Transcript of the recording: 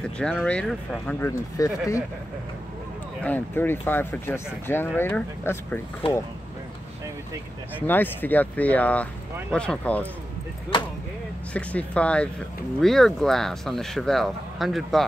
The generator for 150 and 35 for just the generator. That's pretty cool. It's nice to get the whatchamacallit, 65 rear glass on the Chevelle, $100.